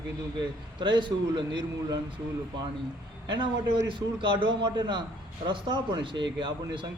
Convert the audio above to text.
કીધું કે ત્રયશૂલ નિર્મૂલન શૂલ પાણી. એના માટે વળી શૂળ કાઢવા માટેના રસ્તા પણ છે કે આપણને.